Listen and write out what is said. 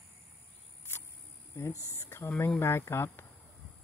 It's coming back up.